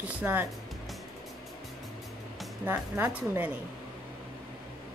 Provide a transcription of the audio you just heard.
Just not too many.